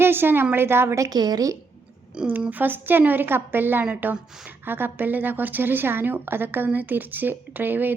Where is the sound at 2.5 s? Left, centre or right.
Right.